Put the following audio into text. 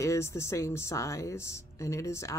Is the same size, and it is